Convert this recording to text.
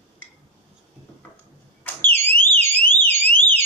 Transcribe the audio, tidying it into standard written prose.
(no speech)